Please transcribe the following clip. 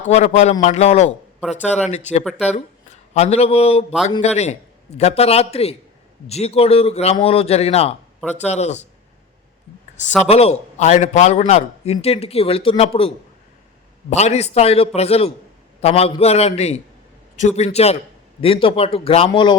మాకవరపాలెం మండలంలో ప్రచారాన్ని చేపట్టారు. అందులో భాగంగానే గత రాత్రి జీకోడూరు గ్రామంలో జరిగిన ప్రచార సభలో ఆయన పాల్గొన్నారు. ఇంటింటికి వెళుతున్నప్పుడు భారీ స్థాయిలో ప్రజలు తమ అభిప్రాయాన్ని చూపించారు. దీంతోపాటు గ్రామంలో